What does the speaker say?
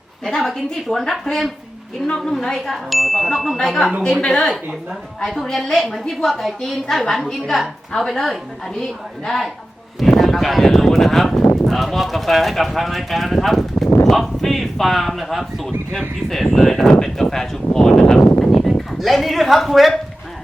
แต่ถ้ามากินที่สวนรับเคลมกินนอกนุ่มในก็กรอบนอกนุ่มในก็กินไปเลย ไอ้ทุเรียนเละเหมือนที่พวกไอ้จีนไต้หวันกินก็เอาไปเลย อันนี้ได้ นี่คือการเรียนรู้นะครับมอบกาแฟให้กับทางรายการนะครับ Coffee Farm นะครับ สูตรเข้มพิเศษเลยนะครับ เป็นกาแฟชุมพรนะครับ อันนี้ด้วยค่ะ และนี่ด้วยครับครูเอฟ